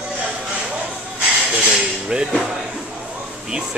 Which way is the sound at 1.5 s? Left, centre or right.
Centre.